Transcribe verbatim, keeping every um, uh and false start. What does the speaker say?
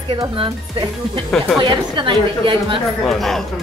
けどなんつって。もうやるしかないんでやります。まあね。